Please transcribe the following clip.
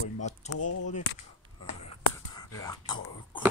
I mattoni. Ecco.